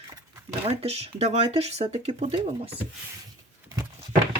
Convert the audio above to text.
Давайте ж все-таки подивимось.